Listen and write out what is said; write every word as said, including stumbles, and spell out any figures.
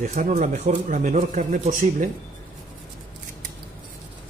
Dejarnos la mejor, la menor carne posible.